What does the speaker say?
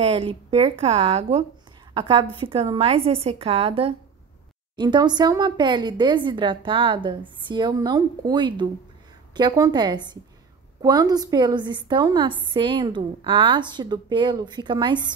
Pele perca água, acabe ficando mais ressecada. Então, se é uma pele desidratada, se eu não cuido, o que acontece? Quando os pelos estão nascendo, a haste do pelo fica mais